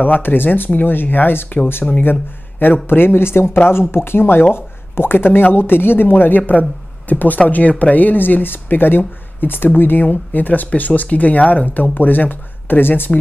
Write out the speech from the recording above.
Lá 300 milhões de reais, que eu, se eu não me engano, era o prêmio, eles têm um prazo um pouquinho maior, porque também a loteria demoraria para depositar o dinheiro para eles e eles pegariam e distribuiriam entre as pessoas que ganharam. Então, por exemplo, 300